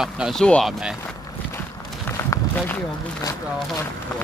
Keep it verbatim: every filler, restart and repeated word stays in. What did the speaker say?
Noin Suomeen. Sekin on mun mielestä hassua.